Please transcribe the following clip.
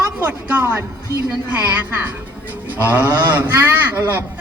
หมดก่อนทีมนั้นแพ้ค่ะ อ่า อ่า สำหรับ